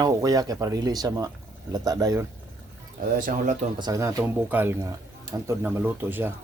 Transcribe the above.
Ako kuya kay para dili siya malata dayon. Ay siyang hulaton pasagdan natong bukal nga hantod na maluto siya.